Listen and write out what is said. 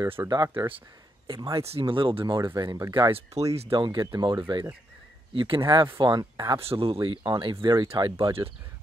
Or doctors, it might seem a little demotivating, but guys, please don't get demotivated. You can have fun, absolutely, on a very tight budget.